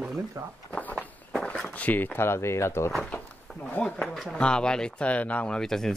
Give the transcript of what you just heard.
Sí, está la de la torre. No, esta que va a ser Ah, vale, esta es nada, una habitación.